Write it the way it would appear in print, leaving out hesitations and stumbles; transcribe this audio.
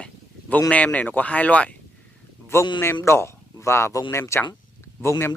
Vông nem này nó có hai loại, vông nem đỏ và vông nem trắng. Vông nem.